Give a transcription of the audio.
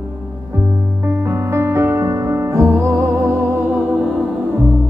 Oh.